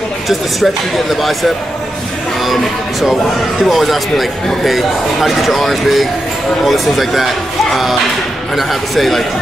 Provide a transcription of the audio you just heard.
Just the stretch you get in the bicep. So people always ask me like, okay, how do you get your arms big? All these things like that. And I have to say, like,